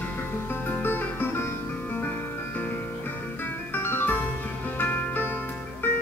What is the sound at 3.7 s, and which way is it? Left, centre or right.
Music, left.